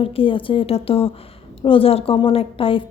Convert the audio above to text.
কি আছে, এটা তো রোজার কমন একটা।